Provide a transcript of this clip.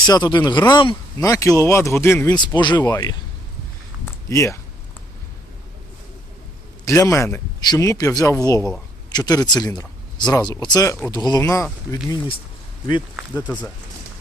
51 грам на кіловат годин він споживає. Є. Для мене, чому б я взяв Ловола? 4 циліндра. Зразу. Оце от головна відмінність від ДТЗ.